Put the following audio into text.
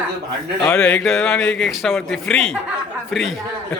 अरे, एक डझन आणि एक एक्स्ट्रा वरती फ्री फ्री.